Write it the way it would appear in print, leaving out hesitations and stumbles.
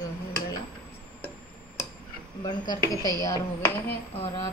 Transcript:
जो है दड़ा बन करके तैयार हो गया है। और आप।